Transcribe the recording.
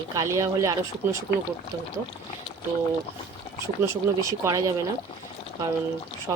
কালিয়া হলে আরও শুকনো শুকনো করতে হতো, তো শুকনো শুকনো বেশি করা যাবে না, কারণ সব।